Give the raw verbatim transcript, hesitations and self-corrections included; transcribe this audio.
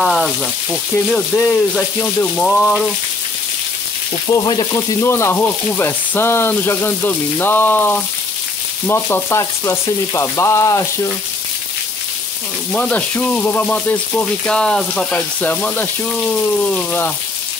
Porque, meu Deus, aqui onde eu moro, o povo ainda continua na rua conversando, jogando dominó, mototáxi pra cima e pra baixo. Manda chuva pra manter esse povo em casa, papai do céu, manda chuva.